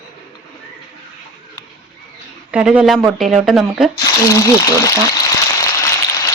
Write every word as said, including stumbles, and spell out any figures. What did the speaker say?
കടുകെല്ലാം പൊട്ടിയിലോട്ട് നമുക്ക് ഇഞ്ചി ഇട്ട് കൊടുക്കാം.